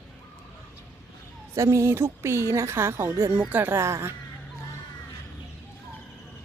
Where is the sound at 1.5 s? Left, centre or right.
Right.